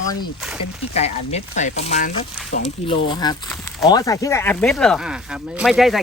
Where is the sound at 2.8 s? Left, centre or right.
Left.